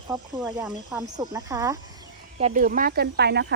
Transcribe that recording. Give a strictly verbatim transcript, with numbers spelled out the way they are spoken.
ครอบครัวอย่างมีความสุขนะคะ อย่าดื่มมากเกินไปนะคะ